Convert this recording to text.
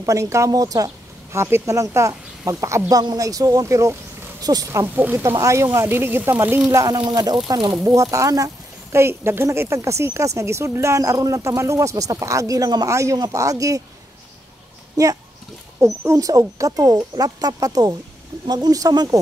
Paningkamot sa hapit na lang ta magpaabang, mga igsuon, pero sus, ampo kita maayo nga dili kita malingla anang mga dautan nga magbuhat ta ana, kay daghan na kay tag kasikas nga gisudlan aron lang ta maluwas, basta paagi lang nga maayo nga paagi nya. Og unsa og kato laptop pa to, magunsa man ko.